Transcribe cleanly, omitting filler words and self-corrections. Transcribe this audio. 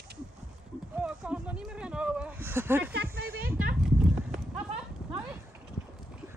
Oh, ik kan hem nog niet meer inhouden. Kijk, mij weten. Hop, hop, nou.